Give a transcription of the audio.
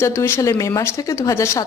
সালে মে মাস থেকে 2007।